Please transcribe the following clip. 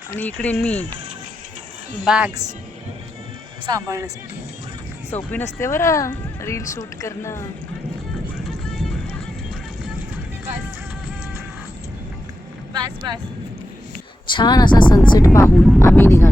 आणि इकडे मी बॅग्स सांभाळण्यासाठी. सोपी नसते बरं रील शूट करणं. बस बस बस. छान असा सनसेट पाहून आम्ही निघालो.